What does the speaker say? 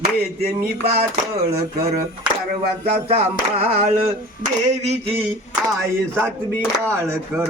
घेते मी पातळ कर सर्वाचा सांभाळ, देवीची आई सातवी माळ कर.